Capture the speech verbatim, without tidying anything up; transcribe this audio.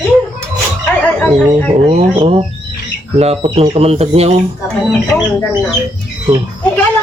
Ay, ay, ay. Oo, oo, oo. Lapot ng kamandag niya, oh. Hmm. Okay lang.